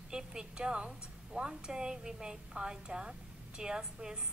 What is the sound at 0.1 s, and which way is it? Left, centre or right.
A woman's voice, centre.